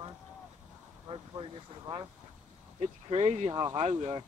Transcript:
Right before you get to the bottom. It's crazy how high we are.